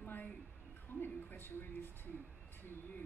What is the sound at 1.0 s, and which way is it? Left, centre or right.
A woman's voice, left.